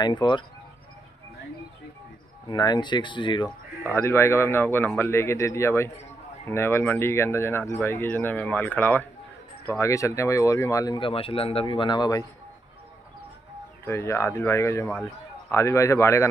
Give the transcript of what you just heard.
94960। तो आदिल भाई का भाई हमने आपको नंबर लेके दे दिया भाई। नेवल मंडी के अंदर जो है ना आदिल भाई की जो है ना माल खड़ा हुआ है। तो आगे चलते हैं भाई, और भी माल इनका माशाल्लाह अंदर भी बना हुआ भाई। तो ये आदिल भाई का जो माल है, आदिल भाई से भाड़े का।